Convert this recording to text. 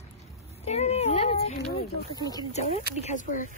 There they are. I'm gonna do it with me to the donut because we're